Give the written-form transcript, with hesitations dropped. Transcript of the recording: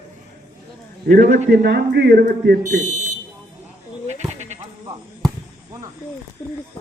24-28.